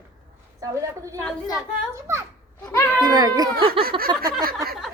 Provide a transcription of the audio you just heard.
सावली दाखव तुझी. सावली दाखव. ती बघ.